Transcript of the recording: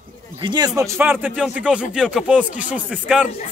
Gniezno czwarte, piąty Gorzów Wielkopolski, szósty